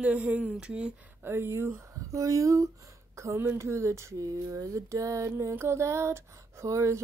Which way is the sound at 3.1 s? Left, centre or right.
Right.